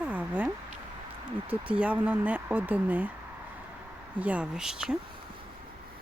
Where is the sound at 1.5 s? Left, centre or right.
Centre.